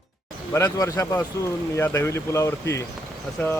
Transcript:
बऱ्याच वर्षापासून या दहिवली पुलावरती असं.